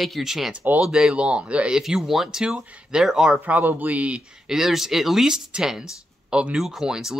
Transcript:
Take your chance all day long. If you want to, there are probably, there's at least tens of new coins.